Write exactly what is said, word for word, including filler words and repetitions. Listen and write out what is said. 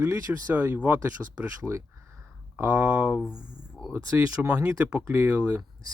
Увеличився, і вати щось прийшли. А в- оці, що магніти поклеїли.